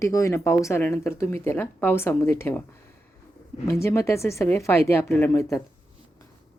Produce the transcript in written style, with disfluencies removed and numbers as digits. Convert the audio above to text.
होईना पाऊस आल्यानंतर तुम्ही त्याला पावसामध्ये ठेवा, म्हणजे मग त्याचे सगळे फायदे आपल्याला मिळतात.